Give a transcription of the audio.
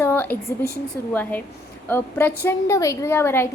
Exhibition सुरू आहे. प्रचंड वेगवेगळ्या व्हरायटी.